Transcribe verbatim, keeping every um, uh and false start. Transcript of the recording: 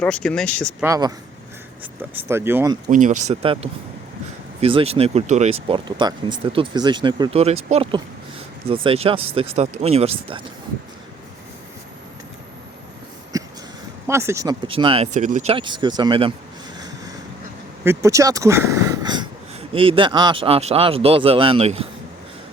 Трошки нижче справа стадіон університету фізичної культури і спорту. Так, Інститут фізичної культури і спорту за цей час встиг стати університетом. Масична починається від Личаківської, це ми йдемо від початку і йде аж аж аж до Зеленої.